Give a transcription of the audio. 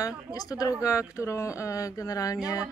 Jest to droga, którą generalnie